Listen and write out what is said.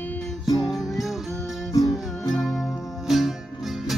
Son yıldızına.